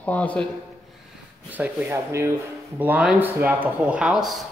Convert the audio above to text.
Closet. Looks like we have new blinds throughout the whole house.